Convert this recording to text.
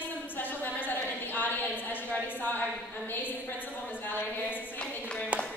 Some special members that are in the audience. As you already saw, our amazing principal, Ms. Valerie Harris, is here. Thank you very much for